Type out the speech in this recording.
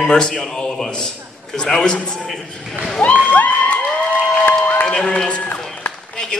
Mercy on all of us, because that was insane. And everyone else performed. Thank you.